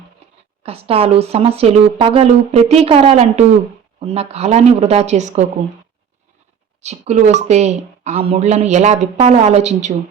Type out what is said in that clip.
కష్టాలు, సమస్యలు, పగలు, ప్రతీకారాలంటూ ఉన్న కాలాన్ని వృధా చేసుకోకు. చిక్కులు వస్తే ఆ ముళ్లను ఎలా విప్పాలో ఆలోచించు.